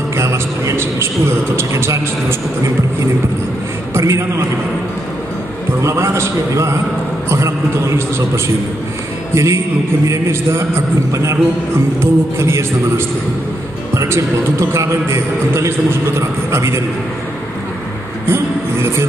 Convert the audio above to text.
Que l'experiència viscuda de tots aquests anys diu: escolta, anem per aquí, anem per allà, per mirar d'on arribem. Però una vegada s'hi ha arribat, el gran protagonista és el pacient. I allí el que mirem és d'acompanyar-lo amb tot el que li és de menester. Per exemple, el doctor Craven deia, amb tallers de musicoteràpia, evidentment. Eh? I de fet,